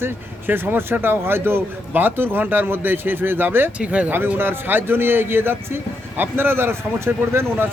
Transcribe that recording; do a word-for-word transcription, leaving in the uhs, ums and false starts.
সে সমস্যাটাও হয়তো বাহাত্তর ঘন্টার মধ্যে শেষ হয়ে যাবে। ঠিক হয়ে যাবে। আমি ওনার সাহায্য নিয়ে এগিয়ে যাচ্ছি। আপনারা যারা সমস্যায় পড়বেন ওনার।